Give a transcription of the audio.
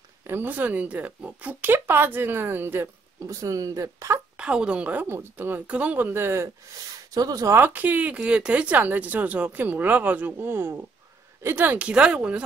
무슨 이제 뭐 붓기 빠지는 이제 무슨 이제 팥 파우더인가요? 뭐 어쨌든 그런 건데 저도 정확히 그게 될지 안 될지 저도 정확히 몰라가지고 일단 기다리고 있는.